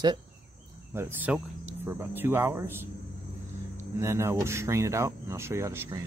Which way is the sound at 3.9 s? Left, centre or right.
Centre.